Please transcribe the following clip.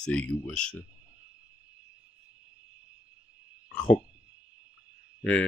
U باشه. خب.